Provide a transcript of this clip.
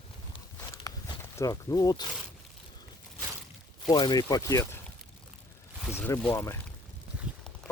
Так, ну от файний пакет з грибами.